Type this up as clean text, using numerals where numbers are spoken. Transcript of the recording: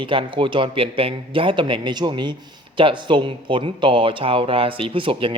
การโคจรเปลี่ยนแปลงย้ายตำแหน่งในช่วงนี้ จะส่งผลต่อชาวราศีพฤษภยังไง